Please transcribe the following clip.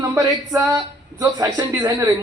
Number 1चा जो fashion designer आहे.